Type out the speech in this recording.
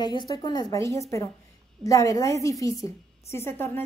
Yo estoy con las varillas, pero la verdad es difícil. Sí se torna.